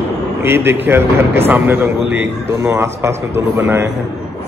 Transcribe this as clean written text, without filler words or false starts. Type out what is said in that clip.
ये देखिए घर के सामने रंगोली दोनों आसपास में दोनों बनाए हैं।